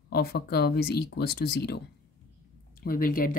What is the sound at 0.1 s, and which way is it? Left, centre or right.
Speech, left.